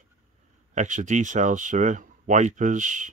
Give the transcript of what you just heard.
Extra details to it, wipers.